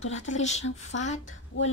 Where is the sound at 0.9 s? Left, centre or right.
Left.